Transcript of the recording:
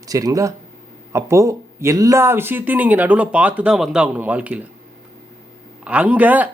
சரிங்களா? அப்போது எல்லா விஷயத்தையும் நீங்கள் நடுவில் பார்த்து தான் வந்தாகணும் வாழ்க்கையில். அங்கே.